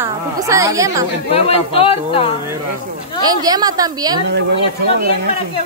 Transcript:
Pupusa de yema. Huevo en torta. En yema también. Una de huevo.